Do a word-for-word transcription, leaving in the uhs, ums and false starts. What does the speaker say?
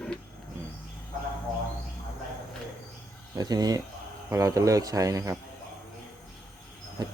แล้วทีนี้พอเราจะเลิกใช้นะครับ